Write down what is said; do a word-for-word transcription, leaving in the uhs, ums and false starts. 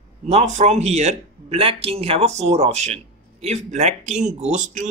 Now from here, black king have a four option. If black king goes to